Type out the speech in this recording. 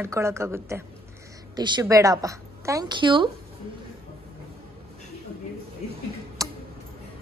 ಮಾಡ್ಕೊಳಕ್ಕಾಗುತ್ತೆ. Tissue ಬೇಡಪ್ಪ, thank you.